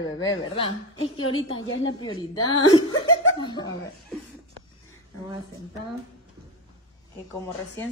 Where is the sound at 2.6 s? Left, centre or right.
Left.